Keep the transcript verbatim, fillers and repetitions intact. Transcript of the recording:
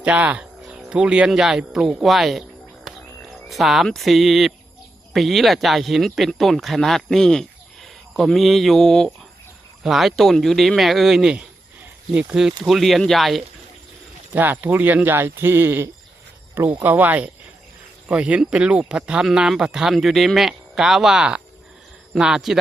จ้าทุเรียนใหญ่ปลูกไว้ สามสี่ ปีละจ้าเห็นเป็นต้นขนาดนี้ ก็มีอยู่ หลายต้นอยู่ดีแม่เอ้ยนี่ นี่คือทุเรียนใหญ่ จ้าทุเรียนใหญ่ที่ ปลูกเอาไว้ ก็เห็นเป็นรูปพระธรรมนามพระธรรมอยู่ดีแม่กาว่า น่าที่